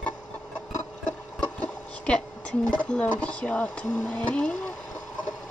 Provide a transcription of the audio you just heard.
It's getting closer to me.